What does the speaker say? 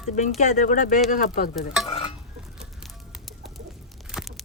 ಬೆಂಕಿ ಆದರೆ ಕೂಡ ಬೇಗ ಕಪ್ಪಾಗ್ತದೆ.